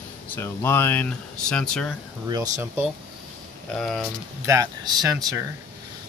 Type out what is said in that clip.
So line, sensor, real simple. That sensor.